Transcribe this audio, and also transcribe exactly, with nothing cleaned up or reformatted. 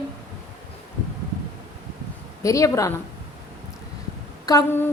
பெரிய புராணம். கங்.